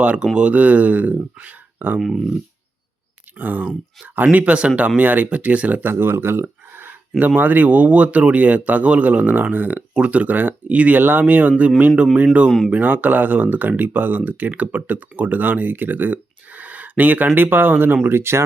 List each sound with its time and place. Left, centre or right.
0.0 s speech: right
2.0 s speech: centre
3.3 s speech: right
5.8 s speech: right
7.2 s speech: right
9.9 s speech: right
12.5 s speech: centre
12.7 s speech: right